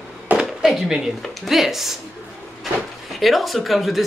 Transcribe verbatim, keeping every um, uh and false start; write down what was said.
Thank you, Minion. This. It also comes with this.